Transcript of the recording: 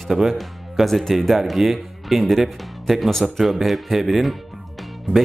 Kitabı, gazeteyi, dergiyi indirip Teknosa Pro P1'in